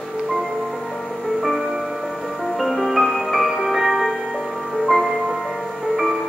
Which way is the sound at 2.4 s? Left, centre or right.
Centre.